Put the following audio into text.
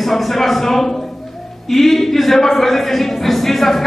Essa observação e dizer uma coisa que a gente precisa ficar.